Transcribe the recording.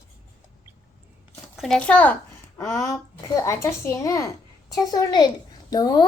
그래서 그 아저씨는 채소를 너무